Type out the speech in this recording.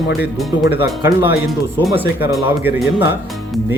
ಮಾಡಿ ದುಡ್ಡು ಹೊಡೆದ ಕಳ್ಳ ಎಂದು ಸೋಮಶೇಖರ ಲಾವಗೆರೆಯನ್ನ.